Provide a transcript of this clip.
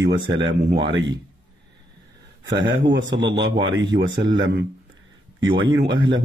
وسلامه عليه. فها هو صلى الله عليه وسلم يعين أهله.